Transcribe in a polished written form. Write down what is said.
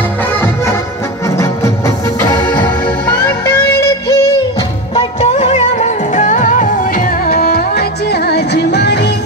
પાટણથી પટોળા મંગાવો રાજ, આજ મારી.